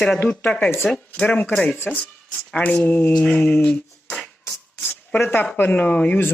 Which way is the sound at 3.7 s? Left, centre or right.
Centre.